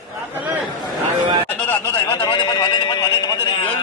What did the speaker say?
500, 650, 60, 70, 75, 15, 7.